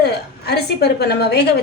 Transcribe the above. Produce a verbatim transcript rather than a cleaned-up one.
அரிசி பருப்பை நம்ம வேக.